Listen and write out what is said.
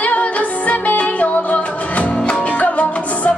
De ces méandres, il commence à